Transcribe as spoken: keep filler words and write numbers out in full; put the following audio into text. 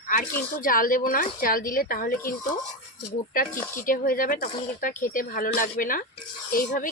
আর কিন্তু জাল দেবো না, জাল দিলে তাহলে কিন্তু গুড়টা চিটচিটে হয়ে যাবে, তখন কিন্তু আর খেতে ভালো লাগবে না। এইভাবে।